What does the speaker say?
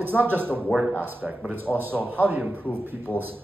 It's not just the work aspect, but it's also how do you improve people's